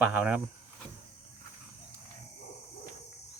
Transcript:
ปล่านะครับ